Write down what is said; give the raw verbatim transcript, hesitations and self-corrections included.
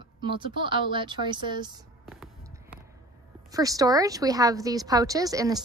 Multiple outlet choices. For storage, we have these pouches in the